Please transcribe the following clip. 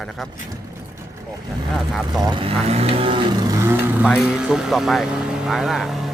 นะครับ ออกจาก532อ่ะ ไปซุ้มต่อไปไปล่ะ